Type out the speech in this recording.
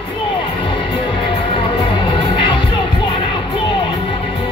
Want. I do what I want.